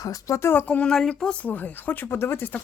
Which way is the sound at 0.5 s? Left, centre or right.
Left.